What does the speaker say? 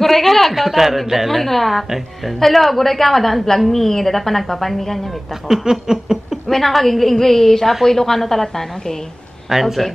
Guray ka lang, Hello, guray ka, madang vlog mi. Dada pa nagpapan mi kanya, mita ko. When ang kag English, apo Ilocano talatan, okay. Okay.